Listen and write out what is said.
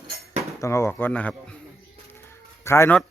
ต้องเอาออกก่อนนะครับ คลายน็อต